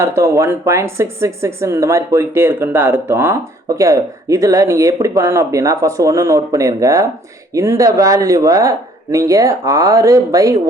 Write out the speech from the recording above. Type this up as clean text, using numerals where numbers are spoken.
அர்த்தம்? 1.666 இந்த மாதிரி போய்கிட்டே இருக்குன்னு தான் அர்த்தம். ஓகே, இதில் நீங்கள் எப்படி பண்ணணும் அப்படின்னா, ஃபஸ்ட்டு ஒன்று நோட் பண்ணிடுங்க. இந்த வேல்யூவை நீங்கள் 6 பை